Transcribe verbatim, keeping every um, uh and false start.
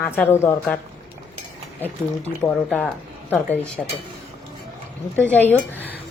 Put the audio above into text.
আচারও দরকার একটু রুটি পরোটা তরকারির সাথে। তো যাই হোক।